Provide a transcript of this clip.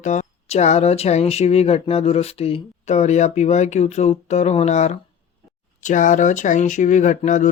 486वी घटना दुरुस्ती. तर या PYQचं उत्तर होणार 486वी घटना.